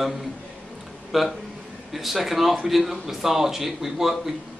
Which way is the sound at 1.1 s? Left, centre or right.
Centre.